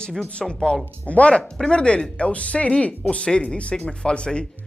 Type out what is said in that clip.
Civil de São Paulo. Vambora? O primeiro deles é o Seri, ou Seri, nem sei como é que fala isso aí.